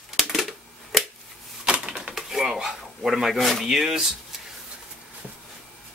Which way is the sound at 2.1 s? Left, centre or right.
Centre.